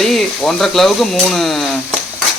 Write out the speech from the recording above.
1.5 கிலோவுக்கு 3.